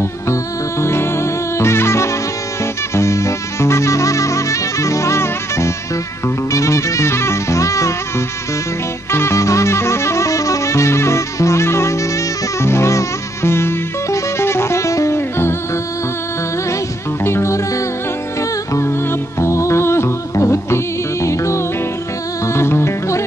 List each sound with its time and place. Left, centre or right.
0.3 s music: left
9.1 s music: left
17.2 s music: left